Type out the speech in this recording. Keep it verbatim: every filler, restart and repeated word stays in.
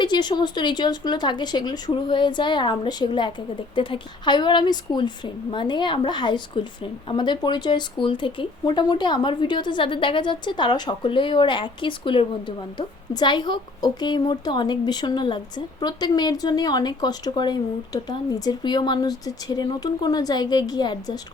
যে সমস্ত রিচুয়ালসগুলো থাকে সেগুলো শুরু হয়ে যায় আর আমরা সেগুলো একে একে দেখতে থাকি। হাইওয়ার আমি স্কুল ফ্রেন্ড, মানে আমরা high school friend, আমাদের পরিচয় স্কুল থেকেই। মোটামুটি আমার ভিডিওতে যাদের দেখা যাচ্ছে তারা সকলেই ওর একই স্কুলের বন্ধু বান্ধব। যাই হোক, ওকে এই মুহূর্তে অনেক বিষণ্ণ লাগছে। প্রত্যেক মেয়ের জন্যই অনেক কষ্ট করে এই মুহূর্তটা, নিজের প্রিয় মানুষদের ছেড়ে নতুন কোনো জায়গায় গিয়ে অ্যাডজাস্ট।